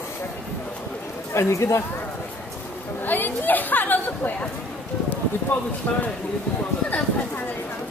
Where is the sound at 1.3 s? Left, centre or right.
Left.